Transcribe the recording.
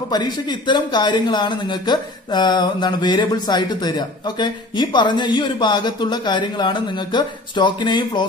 അപ്പൊ പരീക്ഷയ്ക്ക് ഇത്തരം കാര്യങ്ങളാണ് നിങ്ങൾക്ക് എന്താണ് വേരിയബിൾസ് ആയിട്ട് തരിക. ഓക്കെ, ഈ പറഞ്ഞ ഈ ഒരു ഭാഗത്തുള്ള കാര്യങ്ങളാണ് നിങ്ങൾക്ക് സ്റ്റോക്കിനെയും ഫ്ലോ